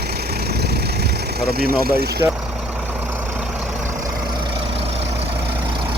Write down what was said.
Robimy obejście.